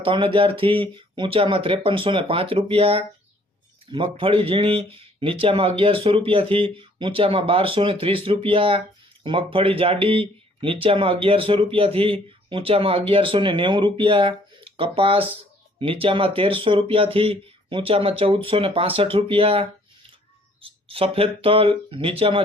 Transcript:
3000થી ઊંચામાં 5305 રૂપિયા. મગફળી ઝીણી નીચામાં 1100 રૂપિયાથી ઊંચામાં 1230 રૂપિયા. મગફળી જાડી નીચામાં 1100 રૂપિયાથી ઊંચામાં 1190 રૂપિયા. કપાસ નીચામાં 1300 રૂપિયાથી ઊંચામાં 1465 રૂપિયા. સફેદ તલ નીચામાં.